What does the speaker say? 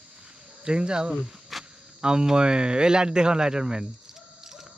देखिन्छ अब। आम्मै, ए light देखाउँ, lighter म्यान।